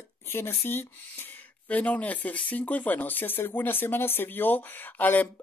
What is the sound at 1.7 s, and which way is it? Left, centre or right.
Speech, left.